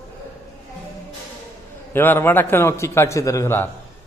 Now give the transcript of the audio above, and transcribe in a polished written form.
இவர் வடக்கு நோக்கி காட்சி தருகிறார்.